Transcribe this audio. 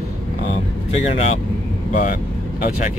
Figuring it out, but I'll check.